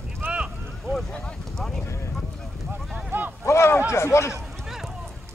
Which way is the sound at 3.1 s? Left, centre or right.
Right.